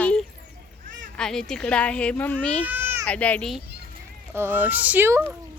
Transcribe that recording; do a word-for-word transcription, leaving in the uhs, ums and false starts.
आणि तिकडं आहे मम्मी, डॅडी, शिव.